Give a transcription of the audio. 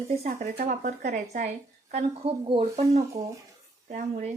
ते साखरेचा वापर करायचा आहे, कारण खूप गोड पण नको, त्यामुळे.